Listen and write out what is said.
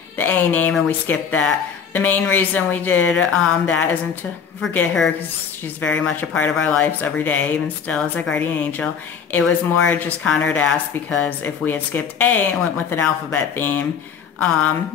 The A name, and we skipped that. The main reason we did that isn't to forget her, because she's very much a part of our lives every day, even still as a guardian angel. It was more just Connor had asked because if we had skipped A and went with an alphabet theme,